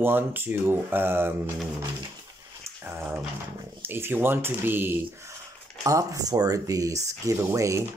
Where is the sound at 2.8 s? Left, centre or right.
Right.